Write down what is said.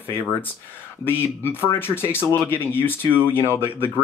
Favorites. The furniture takes a little getting used to, you know, the